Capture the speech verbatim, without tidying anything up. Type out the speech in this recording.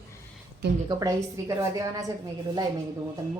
કેમ કે કપડાં ઇસ્ત્રી કરવા દેવાના છે, તો મેં કીધું લાઈ, મેં કીધું હું તને.